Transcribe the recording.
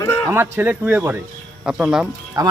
আমার ছেলে টুয়ে পড়ে। আপনার নাম? আমার।